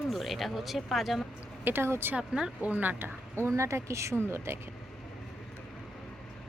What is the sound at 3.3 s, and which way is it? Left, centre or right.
Speech, right.